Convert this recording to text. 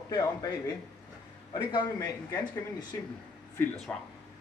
Derom bagved. Og det gør vi med en ganske almindelig simpel filtersvamp.